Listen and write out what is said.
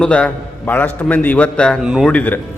ಅನ್ನೋದ ಭಾಳಷ್ಟು ಮಂದಿ ಇವತ್ತು ನೋಡಿದ್ರು.